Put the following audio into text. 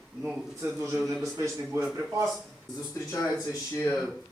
Ну, це дуже небезпечний боєприпас. Зустрічається ще.